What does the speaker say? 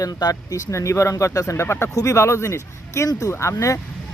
তার তৃষ্ণা নিবারণ করতেছেন, ব্যাপারটা খুবই ভালো জিনিস। কিন্তু আপনি